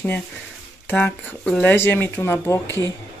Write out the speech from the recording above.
Tak lezie mi tu na boki.